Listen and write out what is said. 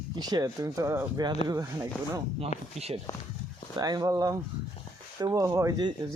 কিসের, তুমি তো বেয়াদবি করে নাই কোনো, মাফ কিসের? তাই আমি বললাম তবুও ওই যে।